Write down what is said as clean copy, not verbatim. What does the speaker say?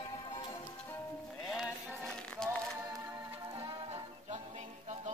Anything goes. Just think of